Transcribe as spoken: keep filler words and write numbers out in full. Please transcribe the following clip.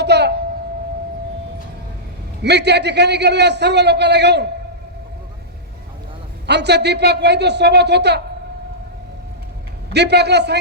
होता. मी त्या ठिकाणी गेलो या सर्व लोकांना घेऊन. आमचा दीपक वैद्य सोबत होता. दीपकला सांगितलं.